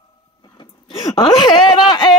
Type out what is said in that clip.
Og hænder.